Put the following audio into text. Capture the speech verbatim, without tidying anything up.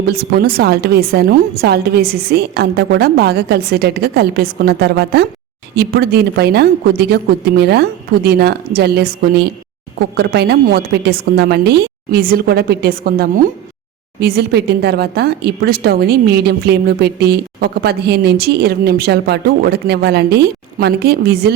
Table spoon salt వేసాను. Salt వేసేసి అంతా కూడా బాగా కలిసేటట్టుగా కలిపేసుకున్న తర్వాత ఇప్పుడు దీనిపైన కొద్దిగా కొత్తిమీర, పుదీనా జల్లేసుకుని కుక్కర్ పైన మూత పెట్టేసుకుందామండి. విజిల్ కూడా పెట్టేసుకుందాము. విజిల్ పెట్టిన తర్వాత ఇప్పుడు స్టవ్ని మీడియం ఫ్లేమ్లో పెట్టి ఒక పదిహేను నుంచి ఇరవై నిమిషాల పాటు ఉడకనివ్వాలండి. మనకి విజిల్.